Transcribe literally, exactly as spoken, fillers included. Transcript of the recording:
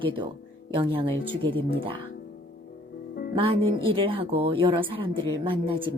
에도 영향을 주게 됩니다. 많은 일을 하고 여러 사람들을 만나지만.